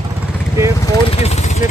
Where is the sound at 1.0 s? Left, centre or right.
Centre.